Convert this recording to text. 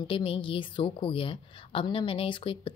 घंटे में ये सोक हो गया है। अब ना मैंने इसको एक।